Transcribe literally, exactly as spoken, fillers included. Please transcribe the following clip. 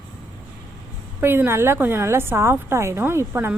இப்போ இது நல்லா கொஞ்சம் நல்லா சாஃப்ட் ஆகிடும். இப்போ நம்ம